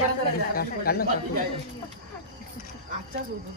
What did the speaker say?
काढ ना.